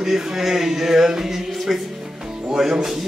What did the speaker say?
的黑夜里，我用。